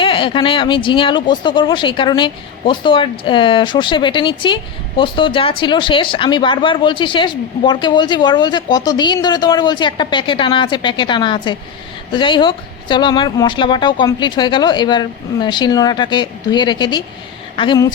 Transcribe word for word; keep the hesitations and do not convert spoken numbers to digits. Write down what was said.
এখানে আমি ঝিঙে আলু পোস্ত করব, সেই কারণে পোস্ত আর সর্ষে বেটে নিচ্ছি। পোস্ত যা ছিল শেষ, আমি বারবার বলছি শেষ, বরকে বলছি, বর বলছে কতদিন ধরে তোমার বলছি একটা প্যাকেট আনা আছে, প্যাকেট আনা আছে। তো যাই হোক, চলো আমার মশলা বাটাও কমপ্লিট হয়ে গেল। এবার শিলনোড়াটাকে ধুয়ে রেখে দিই, আগে মুছে।